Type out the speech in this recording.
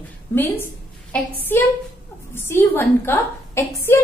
Means axial C1 का axial.